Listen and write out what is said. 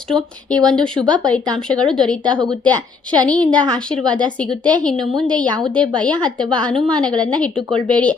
ಈ ಒಂದು ಶುಭ ಫಲಿತಾಂಶಗಳು ದೊರೀತಾ ಹೋಗುತ್ತೆ. ಶನಿಯಿಂದ ಆಶೀರ್ವಾದ ಸಿಗುತ್ತೆ. ಇನ್ನು ಮುಂದೆ ಯಾವುದೇ ಭಯ ಅಥವಾ ಅನುಮಾನಗಳನ್ನು ಇಟ್ಟುಕೊಳ್ಬೇಡಿ.